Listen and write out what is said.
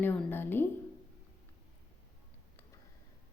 ఉండాలి.